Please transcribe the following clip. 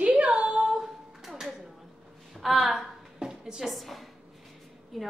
Gio! Oh, here's another one. It's just, you know,